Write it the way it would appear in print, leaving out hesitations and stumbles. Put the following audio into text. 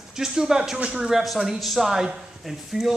Just do about 2 or 3 reps on each side and feel.